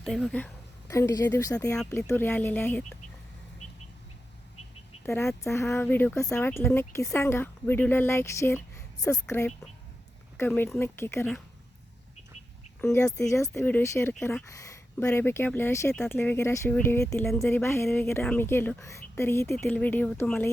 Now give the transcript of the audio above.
ते बघा, थंडीच्या दिवसात हे आपली तुरी आलेले आहेत. तर आजचा हा व्हिडिओ कसा वाटला नक्की सांगा. व्हिडिओला like, share, subscribe, comment नक्की करा. जास्तीत जास्त व्हिडिओ शेअर करा. बऱ्यापैकी आपल्याला शेतातले वगैरे असे व्हिडिओ येतील आणि जरी बाहेर वगैरे आम्ही गेलो तरीही तेथील व्हिडिओ तुम्हाला.